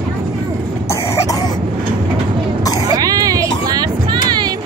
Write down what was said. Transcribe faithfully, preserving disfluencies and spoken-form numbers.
All right, last time.